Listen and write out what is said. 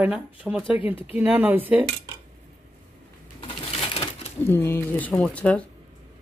না সমস্যার কিন্তু কিনে আনা হয়েছে। এই যে সমস্যার।